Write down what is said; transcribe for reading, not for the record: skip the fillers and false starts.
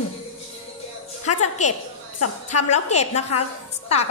ถ้าจะเก็บ ทำแล้วเก็บนะคะตาก